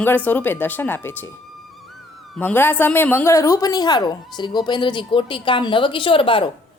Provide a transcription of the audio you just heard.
મંગળ સ્વરૂપે દર્શન આપે છે. મંગળા સમયે મંગળ રૂપ નિહારો, શ્રી ગોપેન્દ્રજી કોટી કામ નવકિશોર બારો.